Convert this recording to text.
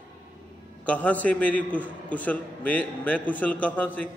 कहाँ से मेरी कुशल, मैं कुशल कहाँ से?